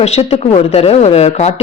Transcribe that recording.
வருஷத்துக்கு ஒரு தடவை ஒரு கார்த்திகை.